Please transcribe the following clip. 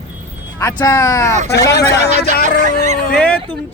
अच्छा, प्रशांत भैया, ते.